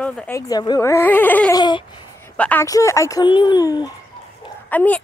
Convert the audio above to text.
All the eggs everywhere. But actually, I couldn't even. I mean,